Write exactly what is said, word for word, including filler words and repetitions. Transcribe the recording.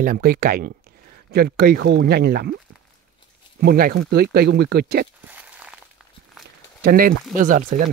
Làm cây cảnh cho nên cây khô nhanh lắm. Một ngày không tưới cây có nguy cơ chết. Cho nên bây giờ thời gian.